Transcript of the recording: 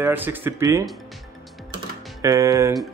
They are 60p, and